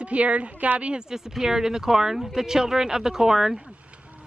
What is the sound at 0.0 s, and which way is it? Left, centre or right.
Speech, right.